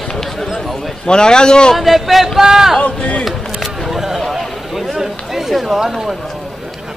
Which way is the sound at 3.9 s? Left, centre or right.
Centre.